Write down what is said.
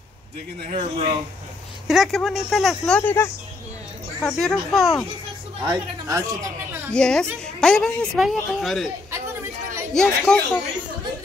Digging the hair, bro. Mira qué bonita la flor, mira. How beautiful. I actually Yes. Vaya, vaya, vaya, vaya. Cut it. Yes, go, go.